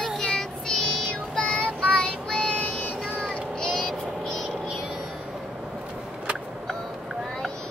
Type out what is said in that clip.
I can't see you, but my way not to forget you. Oh, right.